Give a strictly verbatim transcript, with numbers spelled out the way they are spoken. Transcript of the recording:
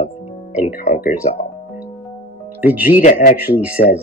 And conquers all. Vegeta actually says